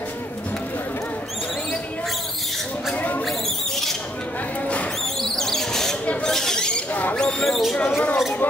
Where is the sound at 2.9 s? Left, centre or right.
Left.